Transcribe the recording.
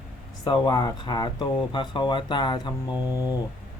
Svākkhāto bhagavatā dhammo.